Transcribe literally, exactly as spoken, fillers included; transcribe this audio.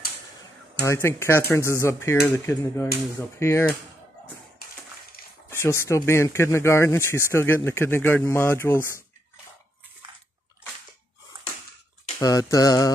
I think Catherine's is up here. The kindergarten is up here. She'll still be in kindergarten. She's still getting the kindergarten modules. But, uh,